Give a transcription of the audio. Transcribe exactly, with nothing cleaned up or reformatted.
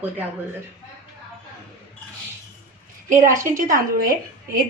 होते अगोदर. हे राशनचे तांदूळ आहे हे.